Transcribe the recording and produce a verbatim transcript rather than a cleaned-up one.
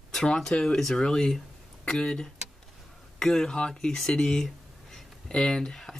Toronto is a really good, good hockey city, and I